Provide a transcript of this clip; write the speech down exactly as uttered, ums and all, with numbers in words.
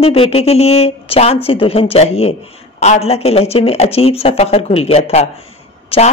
बेटे के लिए चांद सी दुल्हन चाहिए। आदला के लहजे में अजीब सा फख्र घुल गया था। चांद।